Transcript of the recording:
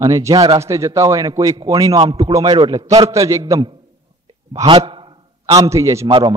અને જ્યાં રાસ્તે જતા હોય અને કોઈ કોણીનો આમ ટુકડો માર્યો એટલે તરત જ એકદમ હાથ આમ થઈ જાય છે મારવા.